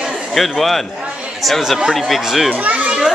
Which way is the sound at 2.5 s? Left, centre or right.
Right.